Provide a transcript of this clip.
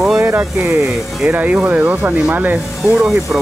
Era que era hijo de dos animales puros y